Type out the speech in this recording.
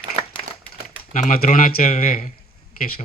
ನಮ್ಮ ದ್ರೋಣಾಚಾರ್ಯರೇ ಕೇಶವ.